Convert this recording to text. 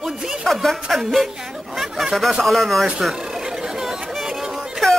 Und Sie vergöttern mich? Das ist ja das Allerneueste.